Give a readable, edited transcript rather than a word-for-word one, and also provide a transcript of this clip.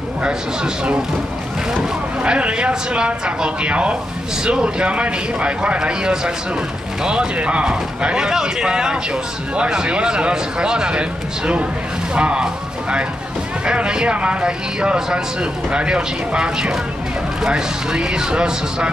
来14、15，还有人要吃吗？15条，15条卖你100块，来1、2、3、4、5。啊，来6、7、8，来9、10，来11、12、13、14、15，啊，来，还有人要吗？来1、2、3、4、5，来6、7、8、9，来11、12、13。